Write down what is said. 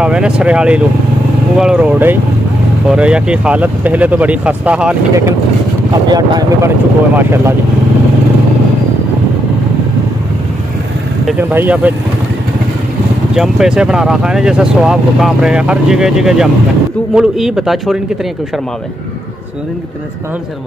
आवे ना सरियाली लो वो वाला रोड है। और यहाँ की हालत पहले तो बड़ी खस्ता हाल ही, लेकिन अब यह टाइम में बन चुका है माशाल्लाह जी। लेकिन भाई यहाँ पे जंप ऐसे बना रखा है ना जैसे स्वाब को काम रहे, हर जगह जगह जंप है। तू मोलू ये बता छोरिन की तरह क्यों शर्मावे? छोरिन की तरह कहाँ शर्मा।